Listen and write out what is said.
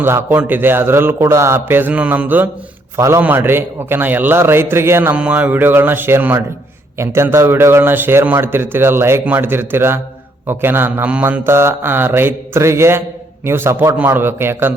Account ಇದೆ, ಅದರಲ್ಲೂ ಕೂಡ ಆ ಪೇಜ್ನು ನಮ್ಮದು ಫಾಲೋ ಮಾಡಿರಿ, ಓಕೆನಾ? ಎಲ್ಲ ರೈತರಿಗೆ ನಮ್ಮ ವಿಡಿಯೋಗಳನ್ನ ಶೇರ್ ಮಾಡಿರಿ. ಎಂತೆಂಥ ವಿಡಿಯೋಗಳನ್ನ ಶೇರ್ ಮಾಡ್ತಿರ್ತೀರ, ಲೈಕ್ ಮಾಡ್ತಿರ್ತೀರ, ಓಕೆನಾ? ನಮ್ಮಂಥ ರೈತರಿಗೆ ನೀವು ಸಪೋರ್ಟ್ ಮಾಡಬೇಕು, ಯಾಕಂತ.